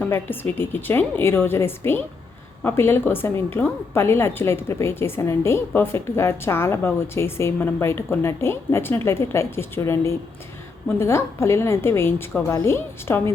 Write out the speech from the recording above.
Welcome back to Sweety Kitchen. ఈరోజు recipe మా పిల్లల కోసం ఇంట్లో పల్లీల అచ్చులు అయితే ప్రిపేర్ చేశానండి. పర్ఫెక్ట్గా చాలా బాగా వచ్చాయి, సేమ్ మనం బయట కొన్నట్టే. నచ్చినట్లయితే ట్రై చేసి చూడండి. ముందుగా పల్లీలను అయితే వేయించుకోవాలి. స్టవ్ మీద.